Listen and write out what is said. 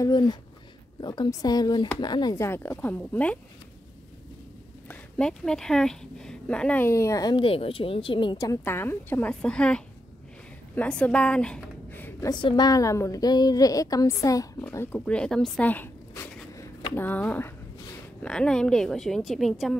Luôn này. Lỗ căm xe luôn này. Mã này dài cỡ khoảng 1 mét. Mét 2. Mã này em để của chú anh chị mình 180 cho mã số 2. Mã số 3 này. Mã số 3 là một cái rễ căm xe, một cái cục rễ căm xe. Đó. Mã này em để của chú anh chị mình.